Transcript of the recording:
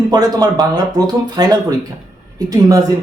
পরে তোমার বাংলার প্রথম ফাইনাল পরীক্ষা, একটু ইমাজিন।